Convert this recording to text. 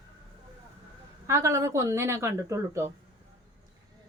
ആ കളറൊക്കെ ഒന്നേ ഞാൻ കണ്ടിട്ടുള്ളൂ കേട്ടോ.